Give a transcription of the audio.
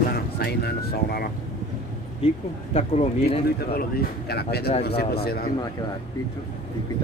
Lá, saindo lá no sol lá, lá. Pico Itacolomi, né? Pico do Itacolomi, aquela pedra que eu mostrei pra você lá. Aquela pico.